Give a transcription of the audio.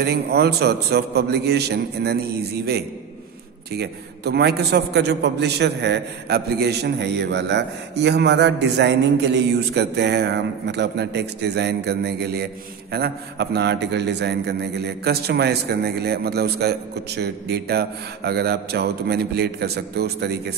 All sorts of publication in an easy way. ठीक है, तो माइक्रोसॉफ्ट का जो पब्लिशर है, एप्लीकेशन है ये वाला, ये हमारा डिज़ाइनिंग के लिए यूज़ करते हैं हम, मतलब अपना टेक्स्ट डिज़ाइन करने के लिए, है ना, अपना आर्टिकल डिज़ाइन करने के लिए, कस्टमाइज़ करने के लिए, मतलब उसका कुछ डेटा अगर आप चाहो तो मैनिपुलेट कर सकते हो उस तरीके से।